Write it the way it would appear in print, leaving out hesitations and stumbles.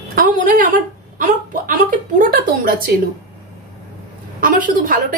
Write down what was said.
আমার মনে হয় আমাকে পুরোটা তোমরা চেনো, আমার শুধু ভালোটাই।